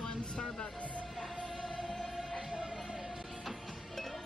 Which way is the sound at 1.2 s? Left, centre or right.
Centre.